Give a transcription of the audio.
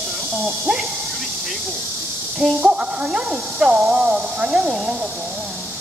네? 개인곡? 아, 당연히 있죠. 당연히 있는 거죠.